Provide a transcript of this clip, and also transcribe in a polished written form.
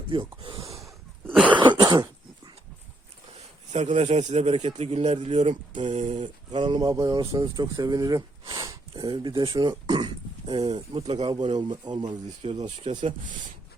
Yok. Arkadaşlar, size bereketli günler diliyorum. Kanalıma abone olursanız çok sevinirim. Bir de şunu mutlaka abone olmanızı istiyoruz açıkçası.